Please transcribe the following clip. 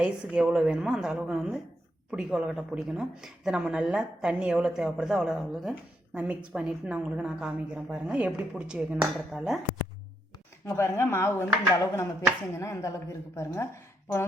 சைஸுக்கு எவ்வளோ வேணுமோ அந்த அளவுக்கு வந்து கொழுக்கட்டை பிடிக்கணும். இதை நம்ம நல்லா தண்ணி எவ்வளோ தேவைப்படுதோ அவ்வளோ அளவுக்கு நான் மிக்ஸ் பண்ணிவிட்டு நான் உங்களுக்கு காமிக்கிறேன் பாருங்கள் எப்படி பிடிச்சி வைக்கணுன்றதால. இங்கே பாருங்கள், மாவு வந்து இந்த அளவுக்கு நம்ம பிசைஞ்சோன்னா இந்த அளவுக்கு இருக்குது பாருங்கள். இப்போ.